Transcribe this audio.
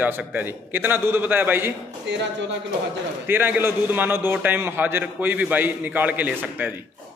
जा सकता है जी। कितना दूध बताया भाई जी? 13-14 किलो हाजिर है। 13 किलो दूध मानो दो टाइम हाजिर कोई भी भाई निकाल के ले सकता है जी।